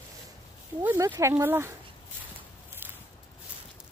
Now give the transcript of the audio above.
อุ้ย มือแข็งหมดละ